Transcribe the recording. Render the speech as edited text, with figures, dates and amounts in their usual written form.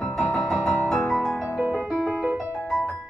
(no speech)